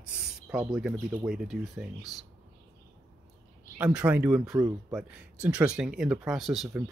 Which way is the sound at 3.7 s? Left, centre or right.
Centre.